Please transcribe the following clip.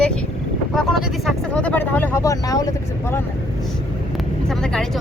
দেখি কখনো যদি সাকসেস হতে পারে তাহলে হবো, না হলে তো কিছু বলার নাই। আচ্ছা, আমাদের গাড়ি।